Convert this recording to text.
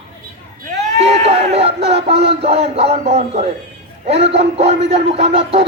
কি কর্মী আপনারা পালন করেন, লালন পালন করেন? এরকম কর্মীদের মুখে আমরা।